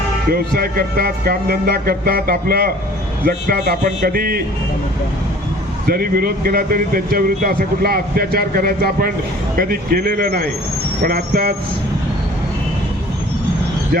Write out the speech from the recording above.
व्यवसाय करतात, कामधंदा करतात, आपलं जगतात. आपण कधी जरी विरोध केला तरी त्यांच्या विरुद्ध असा कुठला अत्याचार करायचा आपण कधी केलेला नाही. पण आत्ताच.